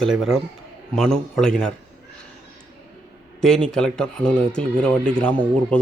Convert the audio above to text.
தலைவரிடம் மனு வழங்கினர். தேனி கலெக்டர் அலுவலகத்தில் வீரபாண்டி கிராம ஊர் பொது.